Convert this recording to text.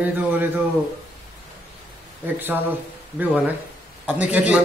Etu hoile tu 1 saal bi hua nai. Apni ki ki